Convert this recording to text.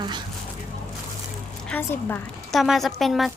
50 บาท ต่อมาจะเป็นมา